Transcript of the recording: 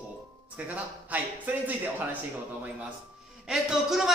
法、使い方、はい、それについてお話していこうと思います。車